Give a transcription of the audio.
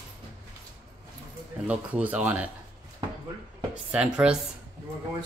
And look who's on it. Sampras.